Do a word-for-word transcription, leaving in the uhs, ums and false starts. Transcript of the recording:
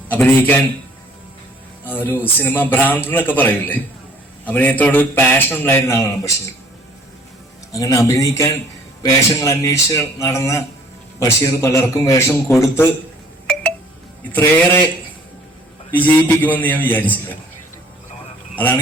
അഭിനയിക്കാൻ ആ ഒരു സിനിമ ഭ്രാന്ത് എന്നൊക്കെ പറയില്ലേ, അഭിനയത്തോട് ഒരു പാഷൻ ഉണ്ടായിരുന്ന ആളാണ് ബഷീർ. അങ്ങനെ അഭിനയിക്കാൻ വേഷങ്ങൾ അന്വേഷിച്ച് നടന്ന ബഷീർ പലർക്കും വേഷം കൊടുത്ത് ഇത്രയേറെ വിജയിപ്പിക്കുമെന്ന് ഞാൻ വിചാരിച്ചില്ല. അതാണ്.